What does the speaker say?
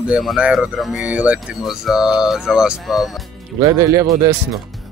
Idemo na aerodrom i letimo za Las Palmas. Gledaj lijevo, desno.